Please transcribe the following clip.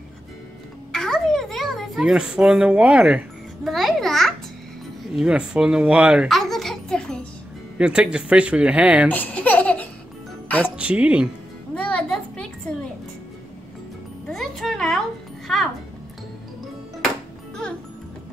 How do you do this? You're gonna fall in the water. No, I'm not. You're gonna fall in the water. I go take the fish. You're gonna take the fish with your hands. That's cheating. No, I'm just fixing it. Does it turn out? How?